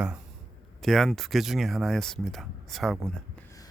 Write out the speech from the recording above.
대안 두 개 중에 하나였습니다. 사구는.